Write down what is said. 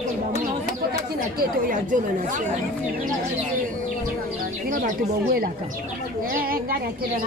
Akotaki na keto ya zona na se. Bino bato bowelaka. Ngai nakende.